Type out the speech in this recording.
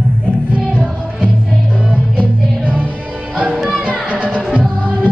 Que será, que será, que será? Os.